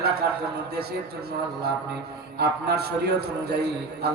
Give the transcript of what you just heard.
এলাকার জন্য, দেশের জন্য আল্লাহ আপনি আপনার শরীয়ত অনুযায়ী।